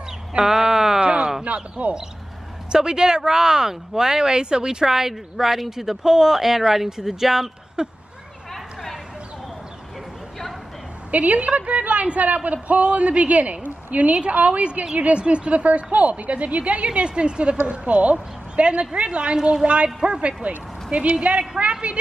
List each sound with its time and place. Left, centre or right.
0.4 s speech: centre
1.0 s a sound: right
1.4 s a woman's voice: right
2.7 s speech: right
4.3 s speech: right; by 7.5 s centre
7.8 s speech: right
11.1 s a woman's voice: right
15.6 s a woman's voice: right